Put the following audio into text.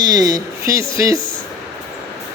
Fish, fish.